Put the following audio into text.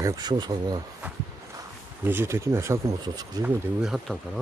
百姓さんが二次的な作物を作る意味で植えはったんかな。